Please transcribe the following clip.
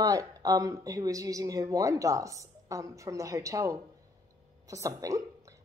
Who was using her wine glass from the hotel for something.